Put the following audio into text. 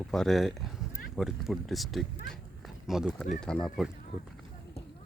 ওপারে ফরিদপুর ডিস্ট্রিক্ট, মধুখালী থানা, ফরিদপুর।